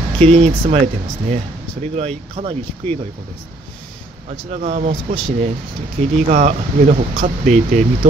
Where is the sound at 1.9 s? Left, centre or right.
Right.